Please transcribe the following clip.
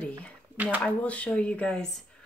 Now I will show you guys.